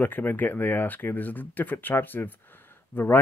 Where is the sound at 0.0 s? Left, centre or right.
Left.